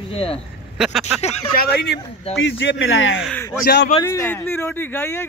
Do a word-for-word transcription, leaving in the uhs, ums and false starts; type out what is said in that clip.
शाहबरी ने पीस जेब में लाया है। शाहबरी ने इतनी रोटी खाई है।